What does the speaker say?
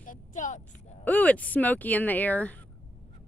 The ducks, though. Ooh, it's smoky in the air.